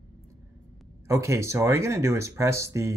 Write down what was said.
Okay, so all you're gonna do is press the